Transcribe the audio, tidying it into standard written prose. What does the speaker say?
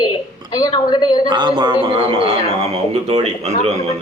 ஐயா, நான் உங்ககிட்ட ஏற்கனவே ஆமாம் ஆமாம் ஆமாம் ஆமாம் ஆமாம், உங்கள் தோழி வந்துருவாங்க.